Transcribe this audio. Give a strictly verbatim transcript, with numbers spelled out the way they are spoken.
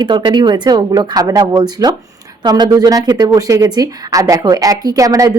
তরকারি হয়েছে, ওগুলো খাবে না বলছিল। তো আমরা দুজনা খেতে বসে গেছি। আর দেখো, একই ক্যামেরায়।